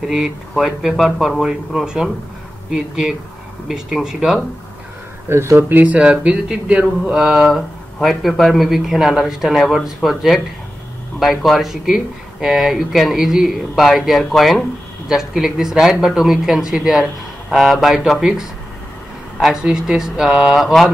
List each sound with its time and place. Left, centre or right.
0.0 s speech: centre
5.3 s speech: right; by 20.9 s centre